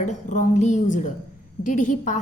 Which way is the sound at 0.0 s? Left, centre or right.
Left.